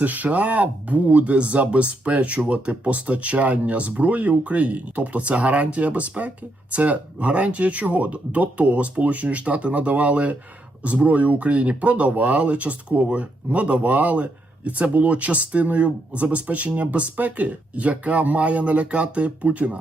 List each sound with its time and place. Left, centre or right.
0.0 s speech: right